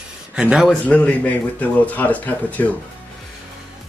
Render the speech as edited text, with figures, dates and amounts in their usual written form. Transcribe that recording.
And that was literally made with the world's hottest pepper too.